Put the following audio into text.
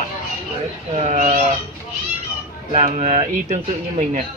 Đấy, làm y tương tự như mình này.